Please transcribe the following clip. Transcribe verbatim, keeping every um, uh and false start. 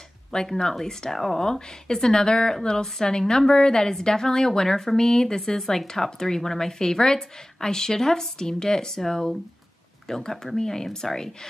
Like not least at all, is another little stunning number that is definitely a winner for me. This is like top three, one of my favorites. I should have steamed it, so don't cut for me, I am sorry.